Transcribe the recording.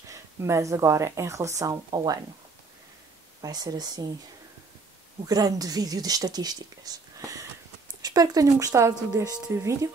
Mas agora, em relação ao ano, vai ser assim o grande vídeo de estatísticas. Espero que tenham gostado deste vídeo.